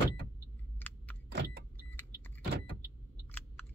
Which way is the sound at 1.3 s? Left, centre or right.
Right.